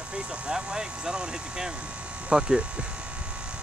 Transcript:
Face up that way, because I don't want to hit the camera. Fuck it.